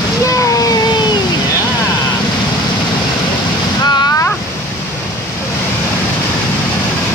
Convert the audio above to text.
Yay! Yeah. Ah.